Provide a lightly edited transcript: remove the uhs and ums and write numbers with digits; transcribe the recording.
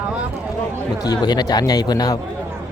เมื่อกี้ผมเห็นอาจารย์ใหญ่เพิ่นนะครับ